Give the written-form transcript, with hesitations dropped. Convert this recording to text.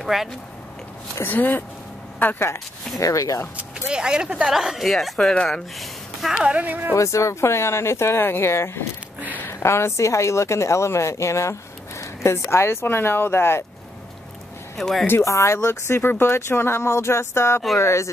Red. Is it? Okay, here we go. Wait, I gotta put that on. Yes, put it on. How? I don't even know. So we're putting on our new throwdown gear. I want to see how you look in the element, you know? Because I just want to know that. It works. Do I look super butch when I'm all dressed up, or is it